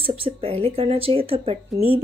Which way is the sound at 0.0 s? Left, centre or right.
Right.